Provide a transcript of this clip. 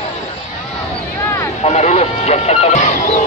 Amarillo, ya está.